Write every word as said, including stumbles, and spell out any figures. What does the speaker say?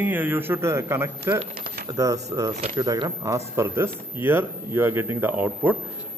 You should uh, connect the uh, circuit diagram as per this. Here you are getting the output.